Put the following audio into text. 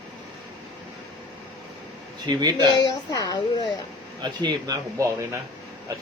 ชีวิตอะ เมียยังสาวอยู่เลยอ่ะ อาชีพนะ ผมบอกเลยนะ